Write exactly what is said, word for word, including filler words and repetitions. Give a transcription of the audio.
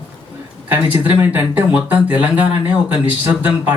కానీ చిత్రం ఏంటంటే మొత్తం తెలంగాణనే ఒక నిశ్శబ్దం.